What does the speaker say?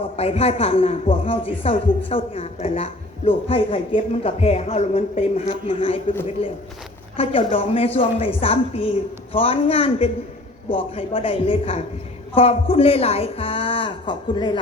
ไปภายภาคหน้าพวกเฮาสิเศร้าทุกข์เศร้ายากแล้วละโรคภัยไข้เจ็บมันก็แพ้เฮาแล้วมันไปมาหักมาหายไปเบิดแล้ว เขาเจ้าดองแม่ซวงไป3 ปีถอนงานเป็นบอกให้บ่ได้เลยค่ะ ขอบคุณหลายๆค่ะ ขอบคุณหลายๆ